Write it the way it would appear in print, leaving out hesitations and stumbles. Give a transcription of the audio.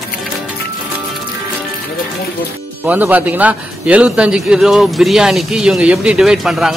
இப்போ வந்து பாத்தீங்கன்னா 75 கிலோ பிரியாணிக்கு இவங்க எப்படி டிவைட் பண்றாங்க.